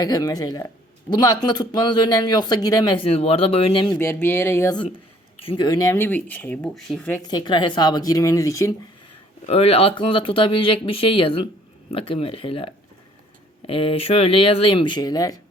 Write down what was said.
Bakın mesela. Bunu aklında tutmanız önemli, yoksa giremezsiniz bu arada. Bu önemli bir yer. Bir yere yazın. Çünkü önemli bir şey bu. Şifre tekrar hesaba girmeniz için. Öyle aklınızda tutabilecek bir şey yazın. Bakın mesela. Şöyle yazayım bir şeyler.